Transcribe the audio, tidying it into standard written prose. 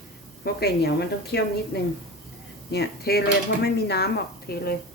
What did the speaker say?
เพราะไก่เหนียวมันต้องเคี่ยวนิดนึง เนี่ย เทเลยเพราะไม่มีน้ำหรอกเทเลย